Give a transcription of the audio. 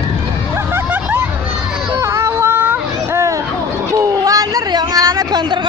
Ya Allah. Buanter ya ngalane banter.